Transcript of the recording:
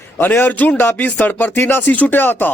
અને અર્જુન ડાભી સ્થળ પરથી નાસી છૂટ્યા હતા.